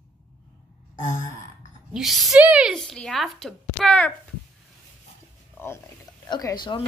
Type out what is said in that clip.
You seriously have to burp. Oh my god. Okay, so I'm